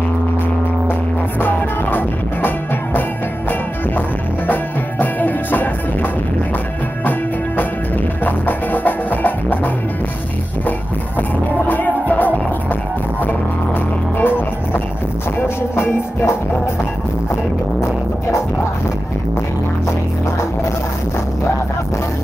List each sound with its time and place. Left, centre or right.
1.4 s music: left
4.5 s music: left
8.2 s music: left
11.1 s music: left
14.1 s music: left